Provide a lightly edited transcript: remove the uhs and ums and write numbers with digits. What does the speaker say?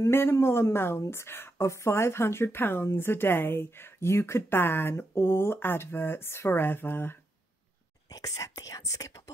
Minimal amount of £500 a day, you could ban all adverts forever. Except the unskippable.